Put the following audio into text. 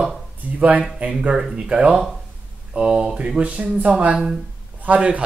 Divine anger이니까요. 그리고 신성한 화를.